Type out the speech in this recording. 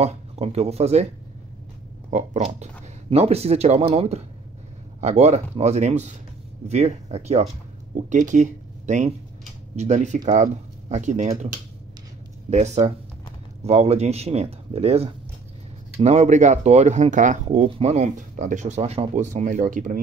Ó, como que eu vou fazer? Ó, pronto. Não precisa tirar o manômetro. Agora nós iremos ver aqui, ó, o que que tem de danificado aqui dentro dessa válvula de enchimento, beleza? Não é obrigatório arrancar o manômetro, tá? Deixa eu só achar uma posição melhor aqui para mim.